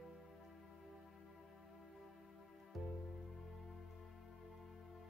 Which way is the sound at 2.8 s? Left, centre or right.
Centre.